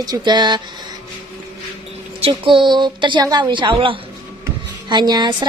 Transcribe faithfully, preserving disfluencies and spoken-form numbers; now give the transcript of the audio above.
Juga cukup terjangkau insya Allah. Hanya.